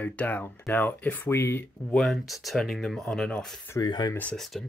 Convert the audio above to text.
Down. Now, if we weren't turning them on and off through Home Assistant,